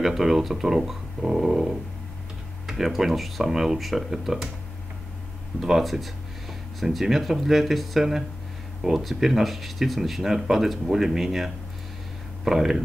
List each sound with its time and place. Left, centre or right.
0.0 s speech: centre
5.6 s speech: centre